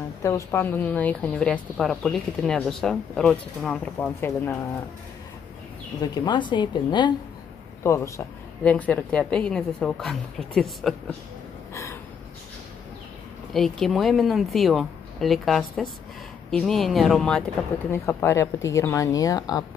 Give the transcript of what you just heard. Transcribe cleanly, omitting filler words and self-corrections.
Τέλος πάντων, είχα νευριαστεί πάρα πολύ και την έδωσα. Ρώτησα τον άνθρωπο αν θέλει να δοκιμάσει, είπε ναι, το έδωσα. Δεν ξέρω τι απέγινε, δεν θέλω καν να ρωτήσω. Και μου έμειναν δύο λικάστες. Η μία είναι αρωμάτικα που την είχα πάρει από τη Γερμανία.